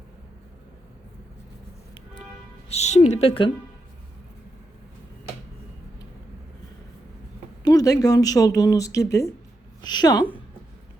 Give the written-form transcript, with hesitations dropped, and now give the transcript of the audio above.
Şimdi bakın. Burada görmüş olduğunuz gibi şu an.